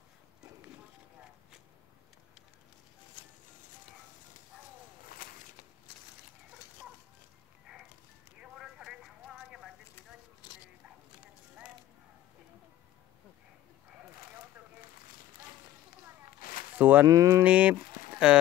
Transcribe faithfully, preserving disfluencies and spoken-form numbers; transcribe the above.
สวนนี้